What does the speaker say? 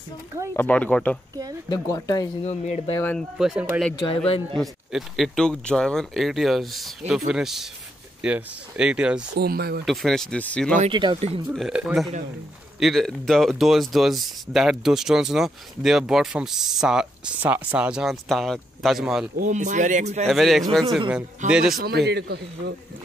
About Gotta. The Gota is, you know, made by one person called like Joyvan. It took Joyvan 8 years to finish. Yes, 8 years. Oh my god. To finish this, you know. Point it out to him, bro. Point it out to him. Those stones, you know, they were bought from Shah Jahan's Taj Mahal. Oh my It's very expensive. Very expensive, man. They just How much did it cost, bro?